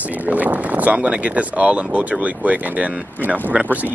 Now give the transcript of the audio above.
See, really. So I'm gonna get this all unbolted really quick, and then, you know, we're gonna proceed.